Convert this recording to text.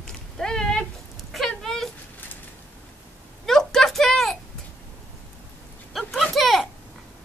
Look at it! Look at it!